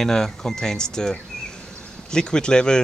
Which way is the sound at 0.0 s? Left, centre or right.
Centre.